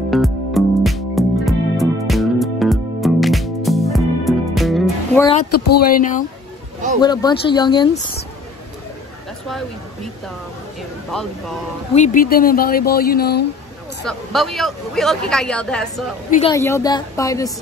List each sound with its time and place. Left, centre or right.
0.1 s music: centre
5.8 s speech: left
7.0 s a woman's voice: centre
11.1 s speech: centre
11.9 s speech: left
14.0 s speech: centre
16.3 s a woman's voice: centre